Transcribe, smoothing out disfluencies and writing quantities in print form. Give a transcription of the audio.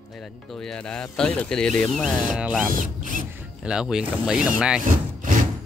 Đây là chúng tôi đã tới được cái địa điểm làm. Đây là ở huyện Cẩm Mỹ, Đồng Nai.